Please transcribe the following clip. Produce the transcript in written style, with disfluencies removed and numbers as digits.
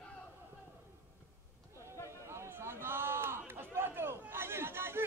Bravo, Salva! Aspetta! Dai, dai!